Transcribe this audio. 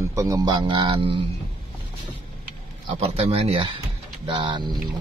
Pengembangan apartemen ya, dan.